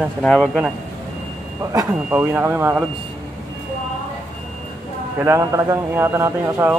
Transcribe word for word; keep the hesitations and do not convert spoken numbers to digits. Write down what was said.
Sinawag ko na. Pauwi na kami mga kalugs. Kailangan talagang ingatan natin yung asawa.